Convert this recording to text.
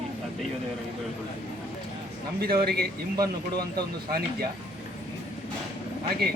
ಆ ದೈವ ದೇವರಲ್ಲಿ ಕೇಳಿಕೊಳ್ತೇನೆ. ನಂಬಿದವರಿಗೆ ಇಂಬನ್ನು ಕೊಡುವಂಥ ಒಂದು ಸಾನ್ನಿಧ್ಯ. ಹಾಗೆ.